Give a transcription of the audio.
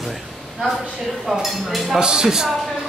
Nossa, que cheiro top, mano. Nossa.